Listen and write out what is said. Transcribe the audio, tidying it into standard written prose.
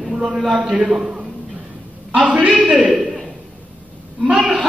Lɔnila kelen ma a firin de man.